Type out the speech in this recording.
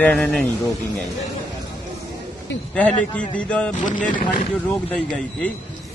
नहीं रोकी गई। पहले की थी तो बुंदेलखंड जो रोक दी गई थी।